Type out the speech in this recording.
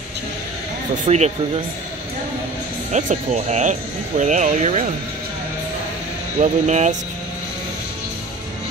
For Frida Kruger. That's a cool hat. You can wear that all year round. Lovely mask.